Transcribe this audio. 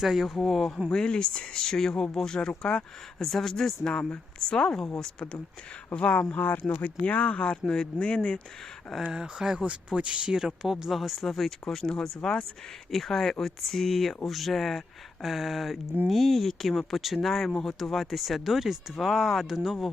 За його милість, що його Божа рука завжди з нами. Слава Господу! Вам гарного дня, гарної днини. Хай Господь щиро поблагословить кожного з вас, і хай оці уже дні, які ми починаємо готуватися до Різдва, до Нового.